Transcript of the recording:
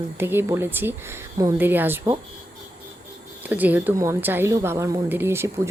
থেকেই বলেছি মন্দিরে আসবো। তো যেহেতু মন চাইলো বাবার মন্দিরে এসে পুজো।